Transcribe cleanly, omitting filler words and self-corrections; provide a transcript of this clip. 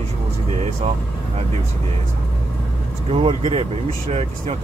نشوفوا سيدي عيسى، نعديو سيدي عيسى parce que هو القريب، مش question.